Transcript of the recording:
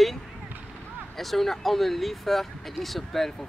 En zo naar Annelieve en Isabelle van